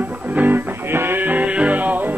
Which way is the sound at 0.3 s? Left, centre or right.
Right.